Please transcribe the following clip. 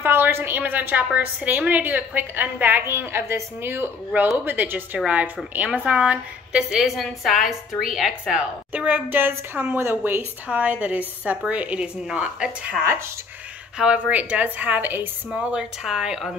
Followers and Amazon shoppers, today I'm going to do a quick unbagging of this new robe that just arrived from Amazon. This is in size 3XL. The robe does come with a waist tie that is separate. It is not attached. However, it does have a smaller tie on